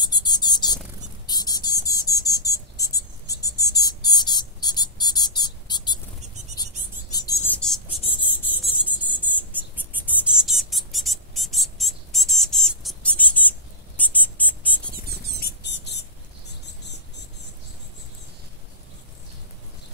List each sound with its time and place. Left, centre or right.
0.0 s a sound: centre
1.2 s cricket: centre
6.5 s bird: centre
8.8 s cricket: centre
15.4 s mouse: left